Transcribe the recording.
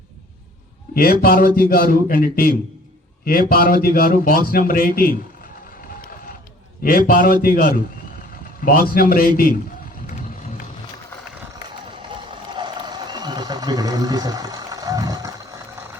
A Parvathi garu and team. A Parvathi garu, box number 18. A Parvathi garu, box number 18. Certificate, MP certificate.